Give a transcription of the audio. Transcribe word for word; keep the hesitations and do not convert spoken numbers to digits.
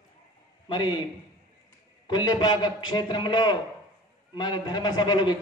మరి కొల్లిపాక క్షేత్రంలో మన ధర్మసభలు.